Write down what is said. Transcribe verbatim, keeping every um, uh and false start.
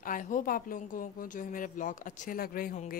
I hope आप लोगों को जो है मेरे व्लॉग अच्छे लग रहे होंगे।